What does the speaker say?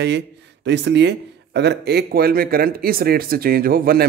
ये, तो इसलिए अगर एक कॉइल में करंट इस रेट से चेंज हो 1